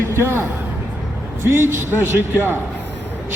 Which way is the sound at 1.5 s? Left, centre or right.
Right.